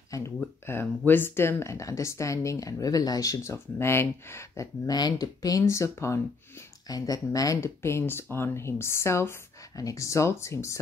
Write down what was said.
and wisdom and understanding and revelations of man that man depends upon, and that man depends on himself and exalts himself.